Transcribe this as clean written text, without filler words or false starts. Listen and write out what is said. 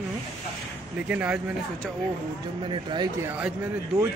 हूँ, लेकिन आज मैंने सोचा ओहो, जब मैंने ट्राई किया, आज मैंने दो।